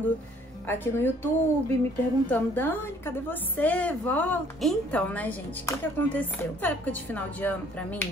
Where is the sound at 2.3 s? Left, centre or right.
Centre.